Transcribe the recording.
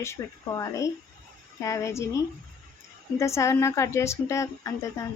చేసి పెట్టుకోవాలి క్యాబేజీని. ఇంత సన్నగా కట్ చేసుకుంటే అంత.